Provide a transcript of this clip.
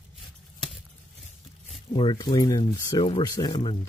We're cleaning silver salmon.